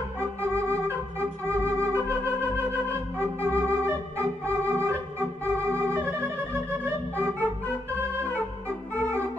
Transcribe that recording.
(no speech)